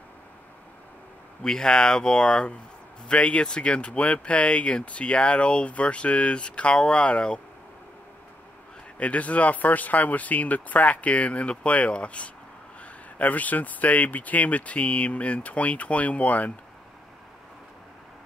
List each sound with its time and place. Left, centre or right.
1.4 s speech: centre
9.0 s speech: left